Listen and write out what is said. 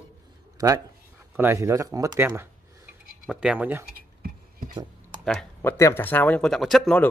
Đấy, con này thì nó chắc mất tem mà, mất tem nhá. Đây, mất tem chả sao nhá, quan trọng có chất nó được.